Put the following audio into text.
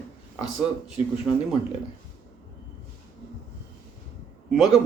असं श्रीकृष्णांनी म्हटलेलं आहे. मग.